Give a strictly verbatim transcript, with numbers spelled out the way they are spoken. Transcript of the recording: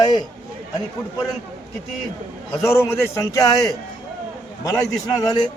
आहे आणि कुठपर्यंत किती हजारोमध्ये संख्या आहे मलाही दिसणार झाले.